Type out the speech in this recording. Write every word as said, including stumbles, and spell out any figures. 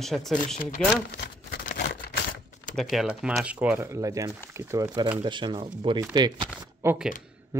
Egyszerűséggel. De kérlek, máskor legyen kitöltve rendesen a boríték. Oké.